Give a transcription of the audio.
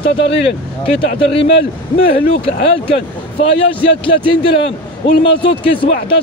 متضررين، قطاع الرمال مهلوك هالكان، فاياج ديال 30 درهم والمازوت كيسوى.